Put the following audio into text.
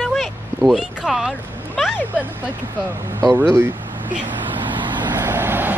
Know what? What? He called my motherfucking phone. Oh, really?